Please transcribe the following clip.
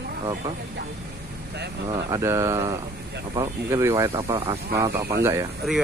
Apa? Ada apa mungkin riwayat apa asma atau apa enggak ya?